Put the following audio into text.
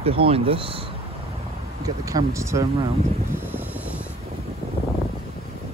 Behind us, get the camera to turn round.